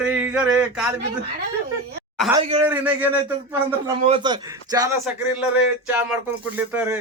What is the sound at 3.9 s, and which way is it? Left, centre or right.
Speech, centre.